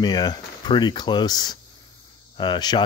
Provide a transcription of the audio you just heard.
Me a pretty close shot.